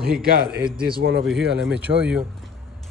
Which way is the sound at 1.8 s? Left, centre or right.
Centre.